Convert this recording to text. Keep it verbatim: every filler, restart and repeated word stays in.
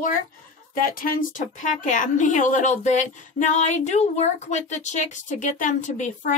That tends to peck at me a little bit. Now, I do work with the chicks to get them to be friendly.